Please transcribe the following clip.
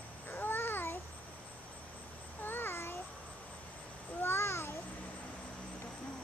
Why? Why? Why? I don't know.